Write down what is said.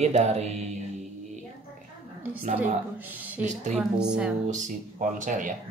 Dari nama distribusi ponsel ya.